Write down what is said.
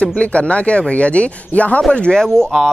Simply करना क्या है भैया जी, यहाँ पर जो है वो।